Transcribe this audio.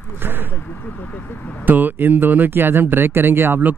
तो इन दोनों की आज हम ड्रैग करेंगे। आप लोग।